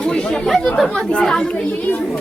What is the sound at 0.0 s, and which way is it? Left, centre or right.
Chatter, centre.